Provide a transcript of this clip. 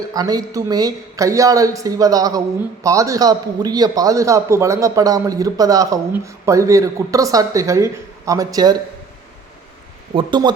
அனைத்துமே கையாடல் செய்வதாகவும் உரிய பாதுகாப்பு வழங்கப்படாமல் இருப்பதாகவும் பல்வேறு குற்றச்சாட்டுகள் அமைச்சர் ஒட்டுமொத்த.